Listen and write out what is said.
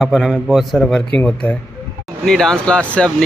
यहाँ पर हमें बहुत सारा वर्किंग होता है। अपनी डांस क्लास से अब।